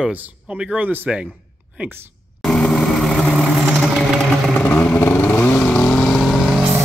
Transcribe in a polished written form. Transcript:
Help me grow this thing. Thanks.